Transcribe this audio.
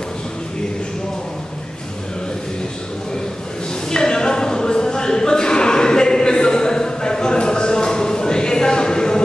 Io non ho avuto questo onore di poter vedere questo statuto ancora, non l'avevo avuto, perché è stato preso.